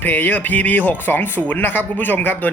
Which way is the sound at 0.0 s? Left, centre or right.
Left.